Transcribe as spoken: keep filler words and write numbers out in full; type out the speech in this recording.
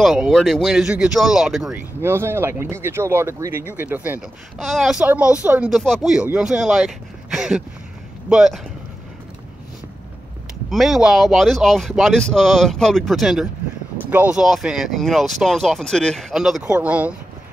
Oh, where did, when did you get your law degree? You know what I'm saying? Like, when you get your law degree, then you can defend them. I uh, most certain the fuck will. You know what I'm saying? Like, but meanwhile, while this off, while this uh public pretender goes off and, and you know, storms off into the another courtroom.